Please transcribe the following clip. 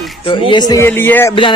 तो ये इसने ये लिए बजाने।